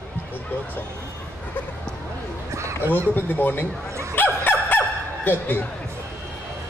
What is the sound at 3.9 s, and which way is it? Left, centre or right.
Dog, right.